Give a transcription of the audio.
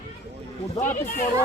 Куда ты?